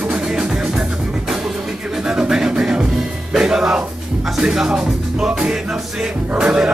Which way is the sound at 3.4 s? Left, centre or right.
Centre.